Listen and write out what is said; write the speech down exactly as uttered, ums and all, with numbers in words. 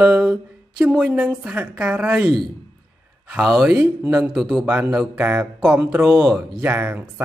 ជាមួយនឹងសហការី ហើយនឹងទទួលបាននូវការគាំទ្រយ៉ាង